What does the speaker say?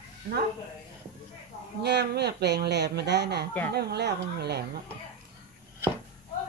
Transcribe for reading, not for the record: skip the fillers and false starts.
เนาะ แง้มเนี่ยแป๋งแหลมมาได้นะ จ้ะ นึ่งแล้วมันแหลมอะ